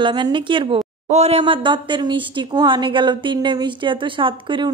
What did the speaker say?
এমনি কি ওরে আমার দত্তের মিষ্টি কুহানে গেল, তিনটে মিষ্টি এত স্বাদ করে।